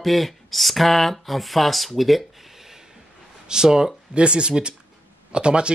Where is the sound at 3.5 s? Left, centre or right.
Centre.